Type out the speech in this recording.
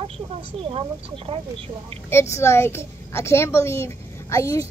Actually gonna see how much subscribers you have. It's like, I can't believe I used.